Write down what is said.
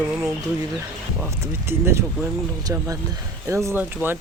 Zaman olduğu gibi bu hafta bittiğinde çok memnun olacağım ben de. En azından cumartesi.